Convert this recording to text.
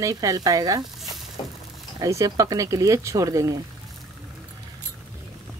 नहीं फैल पाएगा। इसे पकने के लिए छोड़ देंगे।